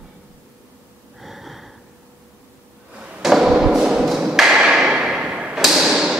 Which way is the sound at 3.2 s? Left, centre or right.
Centre.